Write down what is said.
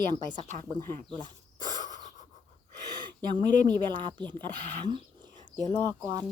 ลี้ยงไปสักพักเบิ่งฮากดูล่ะ ยังไม่ได้มีเวลาเปลี่ยนกระถาง เดี๋ยวรอก่อน